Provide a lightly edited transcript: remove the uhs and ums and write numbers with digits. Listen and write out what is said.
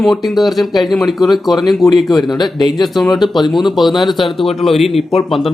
Voting തകർച്ചയിൽ കഴിഞ്ഞ മണിക്കൂറിൽ കുറഞ്ഞും കൂടിയൊക്കെ വരുന്നുണ്ട്. ഡേഞ്ചർ സോണിലോട്ട് 13, 14 സ്ഥാനത്ത് പോയിട്ടുള്ള ഒരിയൻ ഇപ്പോൾ 12-ാം.